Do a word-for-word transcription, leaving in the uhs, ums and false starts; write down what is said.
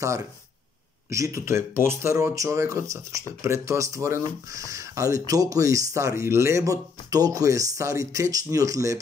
Житото е постаро од човекот, затоа што е пред тоа створено, али толку е и стар, и лебот толку е стар, и течниот леб.